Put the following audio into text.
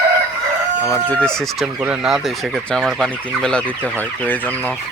আমার যদি সিস্টেম করে না দিই সেক্ষেত্রে আমার পানি 3 বেলা দিতে হয়। তো এই জন্য।